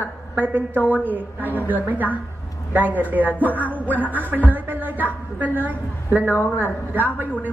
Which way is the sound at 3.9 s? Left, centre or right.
Right.